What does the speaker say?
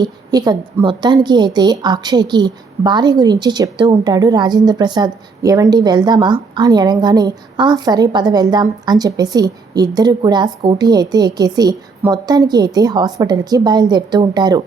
ఇక మొత్తానికి అయితే అక్షయ్కి భార్య గురించి చెప్తూ ఉంటాడు రాజేంద్ర ప్రసాద్. ఏవండి వెళ్దామా అని అనగానే ఆ సరే పద వెళ్దాం అని చెప్పేసి ఇద్దరు కూడా స్కూటీ అయితే ఎక్కేసి మొత్తానికి అయితే హాస్పిటల్కి బయలుదేరుతూ ఉంటారు.